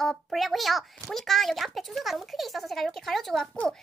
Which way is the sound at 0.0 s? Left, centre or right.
Centre.